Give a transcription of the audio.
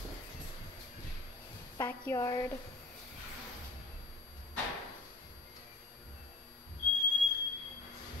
Backyard.